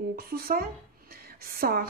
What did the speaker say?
Уксусом, сахар.